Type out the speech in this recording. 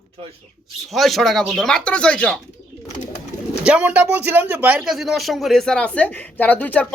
600। 600 টাকা বন্ধুরা, মাত্র 600। যেমনটা বলছিলাম যে বাইরের কাছে কিন্তু অসংখ্য রেসার আছে, যারা 2-4।